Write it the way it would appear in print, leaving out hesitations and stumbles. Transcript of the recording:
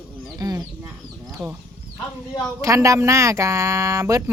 โอ้ คันดำนากะเบิด